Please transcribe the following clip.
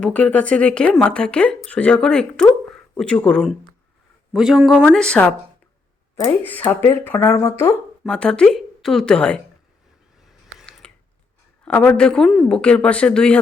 বুকের কাছে রেখে মাথাকে সোজা করে একটু উঁচু করুন। ভুজঙ্গ মানে সাপ, তাই সাপের ফণার মতো মাথাটি তুলতে হয়। আবার দেখুন, বুকের পাশে দুই হাত।